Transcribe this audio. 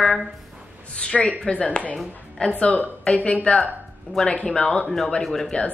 Straight presenting. And so I think that when I came out, nobody would have guessed.